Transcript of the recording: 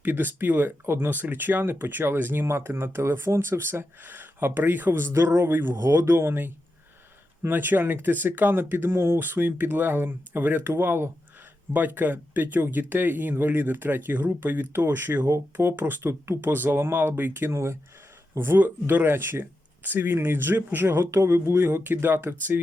Підоспіли односельчани, почали знімати на телефон це все, а приїхав здоровий, вгодований начальник ТЦК на підмогу своїм підлеглим, врятувало батька п'ятьох дітей і інваліда третьої групи від того, що його попросту тупо заламали би і кинули в, до речі, цивільний джип, вже готові були його кидати в цивільний.